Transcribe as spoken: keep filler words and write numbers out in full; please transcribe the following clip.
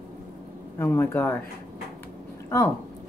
Oh my gosh. Oh.